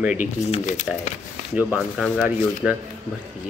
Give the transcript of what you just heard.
Mediclaim देता है, जो बाल कामगार योजना भरती है।